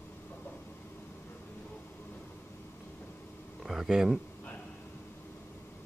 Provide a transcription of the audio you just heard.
Again.